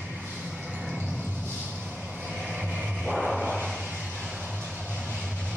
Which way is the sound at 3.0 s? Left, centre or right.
Centre.